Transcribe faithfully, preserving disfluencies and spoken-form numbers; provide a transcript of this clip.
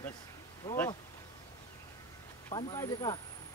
हो. पाणी पाहिजे का?